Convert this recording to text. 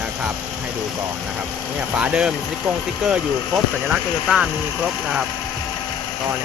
นะครับ ให้ดูก่อนนะครับเนี่ยฝาเดิมสติ๊กเกอร์อยู่ครบสัญลักษณ์โตโยต้ามีครบนะครับ ก็